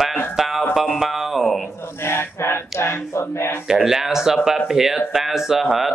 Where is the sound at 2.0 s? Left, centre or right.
Left.